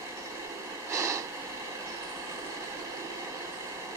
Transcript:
(no speech)